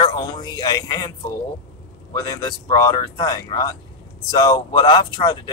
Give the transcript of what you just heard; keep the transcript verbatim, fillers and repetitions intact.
only a handful within this broader thing, right? So what I've tried to do